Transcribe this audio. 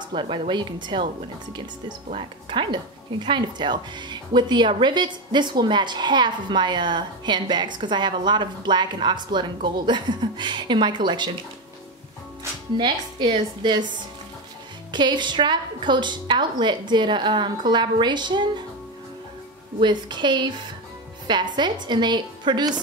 Oxblood, by the way. You can tell when it's against this black. Kind of. You can kind of tell. With the rivets, this will match half of my handbags because I have a lot of black and oxblood and gold in my collection. Next is this Kaffe strap. Coach Outlet did a collaboration with Kaffe Fassett, and they produce